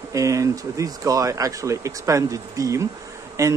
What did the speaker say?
And this guy actually expanded beam, and